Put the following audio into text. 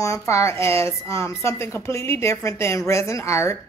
Far as something completely different than resin art.